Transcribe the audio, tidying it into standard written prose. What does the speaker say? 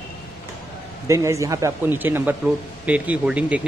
Then guys यहाँ पे आपको नीचे नंबर प्लेट की होल्डिंग देखने।